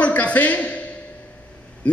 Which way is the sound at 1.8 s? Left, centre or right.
Centre.